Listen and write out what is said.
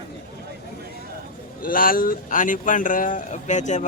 लाल आणि पांढरा पॅच आहे.